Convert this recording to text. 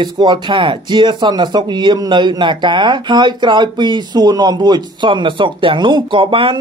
ស្គាល់ថាជាសន្តិសុខយាមនៅនាការ ហើយក្រោយពីសួរនាំរួច សន្តិសុខទាំងនោះក៏បាន